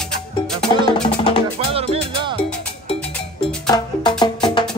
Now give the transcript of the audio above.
Se fue a dormir ya.